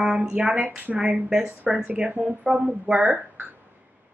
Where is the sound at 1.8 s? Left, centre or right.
Right.